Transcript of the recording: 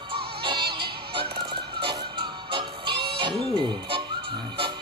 Ooh, nice.